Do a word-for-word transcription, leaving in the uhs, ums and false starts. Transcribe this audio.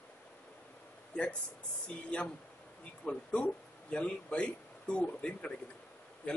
X C M equal to L by two அப்படின்னு கிடைக்குது.